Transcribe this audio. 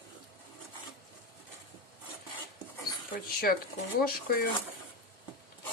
Спочатку ложкою.